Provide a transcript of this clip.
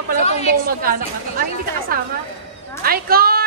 Pala itong buong mag-anak na to. Ay, hindi ka kasama. Ay, Cor!